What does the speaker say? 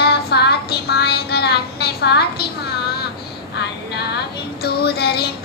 ஃபாத்திமா, எங்கள் அன்னை ஃபாத்திமா, அல்லாவின் தூதரின்.